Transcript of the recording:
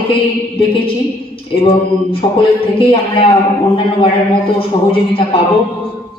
ডেকেছি এবং সকলের থেকেই আমরা অন্যান্য বারের মতো সহযোগিতা পাবো।